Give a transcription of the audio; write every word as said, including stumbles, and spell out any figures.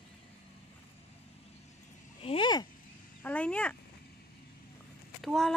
เฮ้ อะไรเนี่ย ตัวอะไร